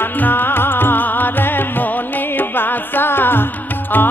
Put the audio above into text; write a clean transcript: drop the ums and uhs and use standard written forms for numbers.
রে মনি বাসা।